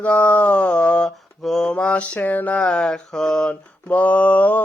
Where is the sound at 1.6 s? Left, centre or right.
Centre.